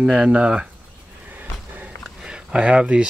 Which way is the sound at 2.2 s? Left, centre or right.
Centre.